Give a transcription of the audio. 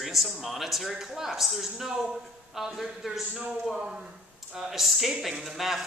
A monetary collapse. There's no escaping the math.